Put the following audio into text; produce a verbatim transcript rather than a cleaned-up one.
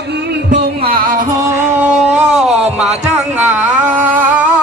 Bông à ho mà chăng à.